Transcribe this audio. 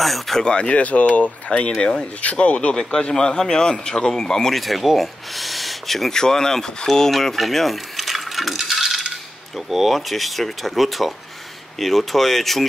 아유, 별거 아니라서 다행이네요. 이제 추가 오더 몇 가지만 하면 작업은 마무리되고, 지금 교환한 부품을 보면 요거 distributor 로터, 이 로터의